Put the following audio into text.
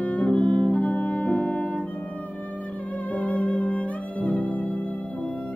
(no speech)